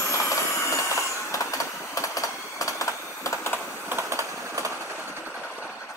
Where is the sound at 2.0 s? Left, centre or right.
Left.